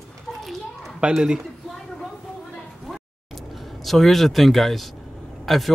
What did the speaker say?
Bye, Lily. So here's the thing, guys. I feel